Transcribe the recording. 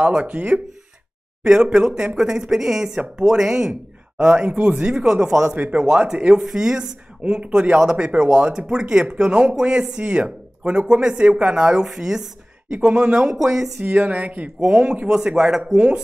Aqui pelo tempo que eu tenho experiência. Porém, inclusive quando eu falo das Paper Wallet, eu fiz um tutorial da Paper Wallet. Por quê? Porque eu não conhecia. Quando eu comecei o canal, eu fiz, e como eu não conhecia, né, que como que você guarda com